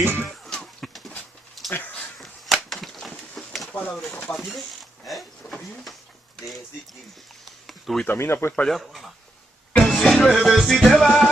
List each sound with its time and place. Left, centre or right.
0.0 s cough: right
0.3 s a sound: centre
7.4 s a sound: centre
8.1 s speech: left
8.6 s speech: centre
9.8 s music: centre